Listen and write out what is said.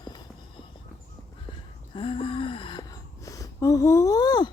โอ้โห